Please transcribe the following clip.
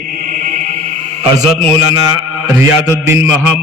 Hozrot Moulana Riyaduddin Muhammad.